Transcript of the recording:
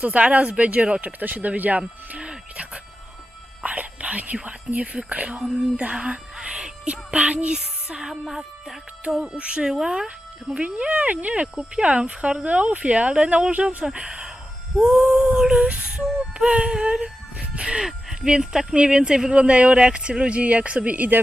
To zaraz będzie roczek, to się dowiedziałam. I tak, ale pani ładnie wygląda. I pani sama tak to uszyła? Ja mówię, nie, nie, kupiłam w Hard Offie, ale nałożyłam sobie. O, ale super! Więc tak mniej więcej wyglądają reakcje ludzi, jak sobie idę.